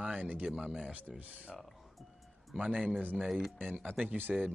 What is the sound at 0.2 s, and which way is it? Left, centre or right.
Speech, right.